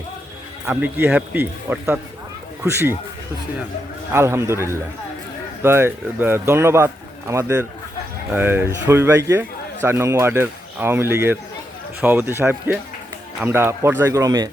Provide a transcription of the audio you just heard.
আপনি কি হ্যাপি, অর্থাৎ খুশি? খুশি আমি। আলহামদুলিল্লাহ। তাই ধন্যবাদ আমাদের শফি ভাইকে, ৪ নং ওয়ার্ডের আওয়ামী লীগের সভাপতি সাহেবকে। আমরা পর্যায়ক্রমে।